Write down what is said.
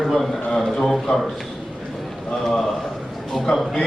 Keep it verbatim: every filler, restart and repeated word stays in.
One job cards ఒక.